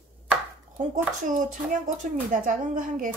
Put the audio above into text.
홍고추, 청양고추입니다. 작은 거 한 개.